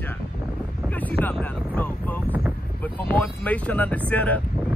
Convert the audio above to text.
Because you know I'm not a pro, folks. But for more information on the setup,